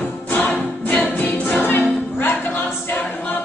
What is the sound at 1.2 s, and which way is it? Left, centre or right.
Choir, left.